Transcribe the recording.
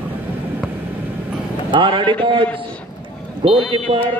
ᱟᱨ ᱟᱹᱰᱤ ᱢᱚᱡᱽ ᱜᱳᱞᱠᱤᱯᱟᱨ᱾